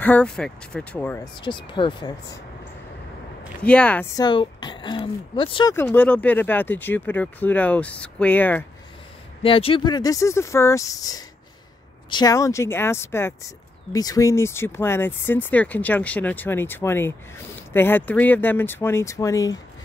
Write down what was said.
Perfect for Taurus, just perfect. Yeah, so let's talk a little bit about the Jupiter-Pluto square. Now, Jupiter, this is the first challenging aspect between these two planets since their conjunction of 2020. They had three of them in 2020.